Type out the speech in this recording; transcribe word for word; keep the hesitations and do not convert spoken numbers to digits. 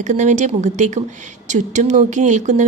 നടക്കുന്നവന്റെ മുഖത്തേക്കും ചുറ്റും നോക്കി നിൽക്കുന്നവ.